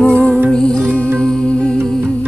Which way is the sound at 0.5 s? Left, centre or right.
Centre.